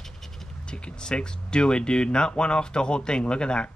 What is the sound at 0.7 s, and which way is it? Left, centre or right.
Speech, left.